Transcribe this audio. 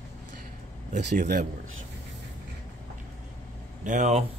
Let's see if that works. Now,